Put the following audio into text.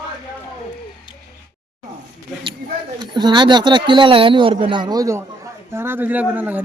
সারা দেখতে কিলা লাগানি ওর ব্যানার, ওই তো তারা তো ব্যানার লাগানি।